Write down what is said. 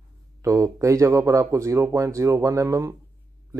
तो कई जगहों पर आपको 0.01 mm।